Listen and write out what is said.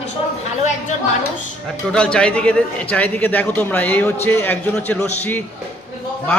ভীষণ ভালো একজন মানুষ। আর টোটাল চারিদিকে চারিদিকে দেখো তোমরা, এই হচ্ছে একজন হচ্ছে লস্যি।